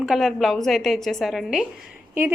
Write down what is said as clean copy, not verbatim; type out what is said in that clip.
Colour blouse అయితే ఇచ్చేసారండి. ఇది.